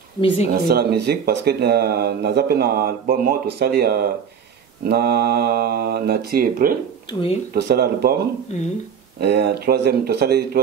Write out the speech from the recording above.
Musique. Nasala musique parce que naza mpe na album moko tosali ya na ti hébreu. Tosala album. Troisième, tosali.